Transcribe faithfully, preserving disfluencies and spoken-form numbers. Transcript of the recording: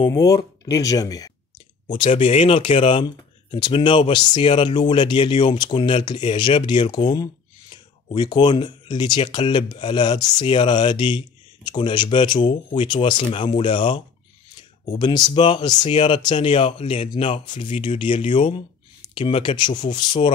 الأمور للجميع. متابعينا الكرام، نتمناو باش السيارة الأولى ديال اليوم تكون نالت الإعجاب ديالكم، ويكون اللي تيقلب على هاد السيارة هادي تكون عجباتو ويتواصل مع مولاها. وبالنسبة للسيارة الثانية اللي عندنا في الفيديو ديال اليوم، كما كتشوفوا في الصورة.